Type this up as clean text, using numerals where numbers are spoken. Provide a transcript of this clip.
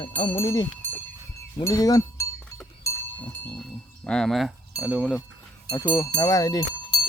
เอาหมุนดีๆ หมุนดีๆก่อน โอ้โหมามามาดูมาดูเอาชูหน้าบ้านเลยดิ